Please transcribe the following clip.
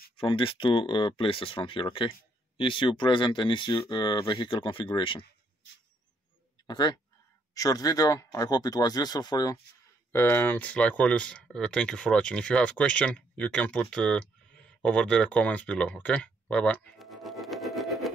From these two places from here, okay? ECU present and ECU vehicle configuration. Okay, short video. I hope it was useful for you. And like always, thank you for watching. If you have question, you can put over there comments below, okay? Bye bye.